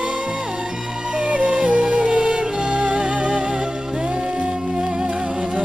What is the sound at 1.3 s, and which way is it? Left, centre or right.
Music, right.